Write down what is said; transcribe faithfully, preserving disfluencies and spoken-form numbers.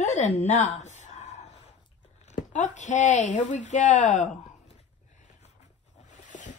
Good enough. Okay, here we go.